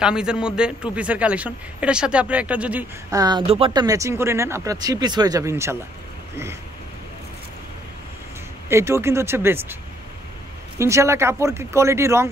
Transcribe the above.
কামিজের মধ্যে টু পিসের কালেকশন। এটার সাথে আপনার একটা যদি দোপাট্টা ম্যাচিং করে নেন, আপনার থ্রি পিস হয়ে যাবে ইনশাল্লাহ। এটাও কিন্তু হচ্ছে বেস্ট ইনশাল্লাহ। কাপড় কোয়ালিটি, রং।